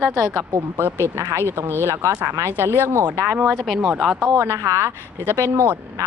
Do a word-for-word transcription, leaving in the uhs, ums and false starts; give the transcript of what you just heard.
จะเจอกับปุ่มเปิดปิดนะคะ อยู่ตรงนี้แล้วก็สามารถจะเลือกโหมดได้ไม่ว่าจะเป็นโหมด auto นะคะหรือจะเป็นโหมด